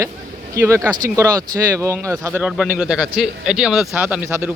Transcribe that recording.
কীভাবে কাস্টিং করা হচ্ছে এবং ছাদের রড বান্ডিংগুলো দেখাচ্ছি। এটি আমাদের ছাদ, আমি ছাদের।